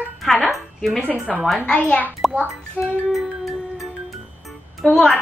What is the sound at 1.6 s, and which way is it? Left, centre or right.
Speech, centre.